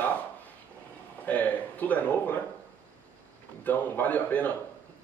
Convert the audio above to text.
Tudo é novo, né? Então vale a pena.